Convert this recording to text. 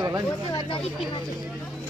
होला नि।